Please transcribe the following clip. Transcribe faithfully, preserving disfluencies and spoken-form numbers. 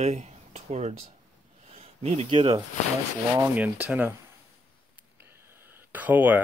Towards, need to get a nice long antenna coax.